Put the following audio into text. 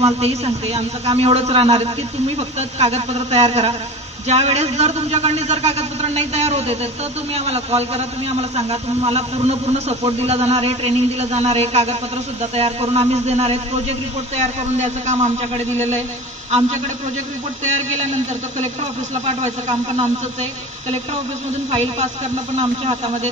तुम्हाला तेही सांगते, आमचं काम एवढंच राहणार आहे की तुम्ही फक्त कागदपत्र तयार करा. ज्या वेळेस जर तुमच्याकडनं जर कागदपत्र नाही तयार होते तर तुम्ही आम्हाला कॉल करा, तुम्ही आम्हाला सांगा, तुम्हाला पूर्ण पूर्ण सपोर्ट दिला जाणार आहे, ट्रेनिंग दिलं जाणार आहे, कागदपत्रसुद्धा तयार करून आम्हीच देणार आहे. प्रोजेक्ट रिपोर्ट तयार करून द्यायचं काम आमच्याकडे दिलेलं आहे. आमच्याकडे प्रोजेक्ट रिपोर्ट तयार केल्यानंतर तो कलेक्टर ऑफिसला पाठवायचं काम पण आमचंच आहे. कलेक्टर ऑफिसमधून फाईल पास करणं पण आमच्या हातामध्ये.